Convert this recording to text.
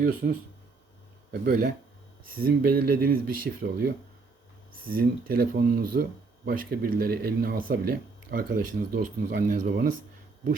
Diyorsunuz ve böyle sizin belirlediğiniz bir şifre oluyor. Sizin telefonunuzu başka birileri eline alsa bile arkadaşınız, dostunuz, anneniz, babanız bu